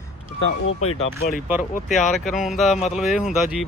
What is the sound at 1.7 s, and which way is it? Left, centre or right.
Speech, centre.